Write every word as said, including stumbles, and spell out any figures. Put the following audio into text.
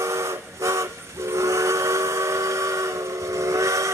(no speech)